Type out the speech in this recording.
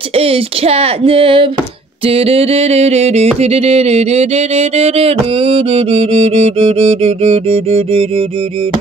Is Catnip.